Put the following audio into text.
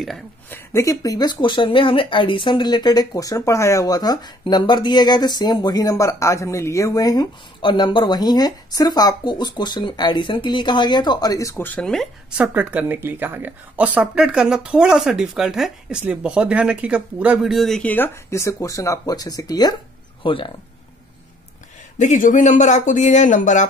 है। देखिए previous question में हमने एडिशन रिलेटेड एक क्वेश्चन पढ़ाया हुआ था, नंबर दिए गए थे, सेम वही नंबर आज हमने लिए हुए हैं और नंबर वही है, सिर्फ आपको उस क्वेश्चन में एडिशन के लिए कहा गया था और इस क्वेश्चन में सब्ट्रैक्ट करने के लिए कहा गया। और सब्ट्रैक्ट करना थोड़ा सा डिफिकल्ट है, इसलिए बहुत ध्यान रखिएगा, पूरा वीडियो देखिएगा जिससे क्वेश्चन आपको अच्छे से क्लियर हो जाए। देखिए जो भी नंबर आपको दिए जाए, नंबर आप